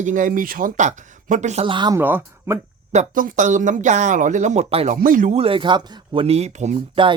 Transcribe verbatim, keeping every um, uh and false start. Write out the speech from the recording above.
ยังไงมีช้อนตัก มันเป็นสลามเหรอ มันแบบต้องเติมน้ำยาเหรอเล่นแล้วหมดไปเหรอ ไม่รู้เลยครับ วันนี้ผมได้